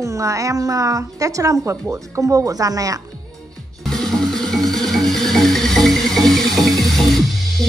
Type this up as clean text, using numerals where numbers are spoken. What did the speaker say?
Cùng em test chất âm của bộ combo bộ dàn này ạ.